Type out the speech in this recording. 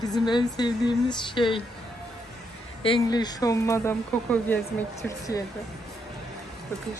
Bizim en sevdiğimiz şey English Home Madame Coco gezmek Türkiye'de. Bakın.